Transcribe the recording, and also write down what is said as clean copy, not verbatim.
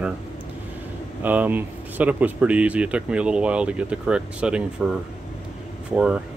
Setup was pretty easy. It took me a little while to get the correct setting for